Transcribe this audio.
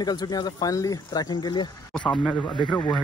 निकल चुके हैं यहाँ से फाइनली ट्रैकिंग के लिए। वो सामने देख रहे हो वो है।